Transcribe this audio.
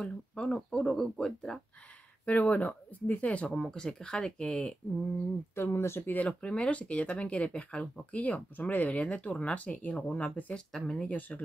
Para uno que encuentra. Pero bueno, dice eso, como que se queja de que todo el mundo se pide los primeros y que ella también quiere pescar un poquillo. Pues hombre, deberían de turnarse y algunas veces también ellos ser.